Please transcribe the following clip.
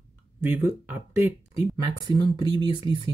We will update the maximum previously seen.